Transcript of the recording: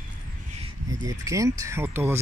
Egyébként, ott ahol az